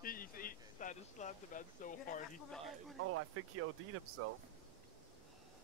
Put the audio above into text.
He slammed the man so hard he died. Oh, I think he OD'd himself.